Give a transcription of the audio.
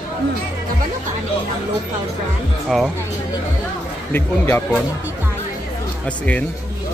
Kabalo ka ani ilang local brand? Oo. Kay Ligon. Ligon gyapon. Quality kayo ni sila. As in.